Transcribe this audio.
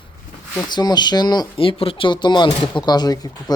На цю машину і противотуманки покажу, які купив.